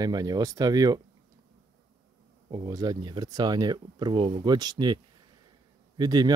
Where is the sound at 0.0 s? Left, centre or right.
Centre.